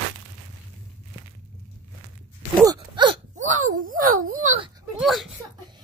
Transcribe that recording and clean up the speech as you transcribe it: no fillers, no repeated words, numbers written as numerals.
Whoa, whoa, whoa, whoa, whoa.